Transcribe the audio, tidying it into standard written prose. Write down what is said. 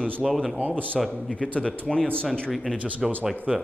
Is low, then all of a sudden you get to the 20th century and it just goes like this.